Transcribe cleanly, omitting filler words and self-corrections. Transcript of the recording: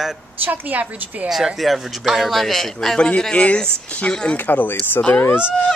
Chuck the Average Bear. Chuck the Average Bear, basically. But he is cute and cuddly, so there is.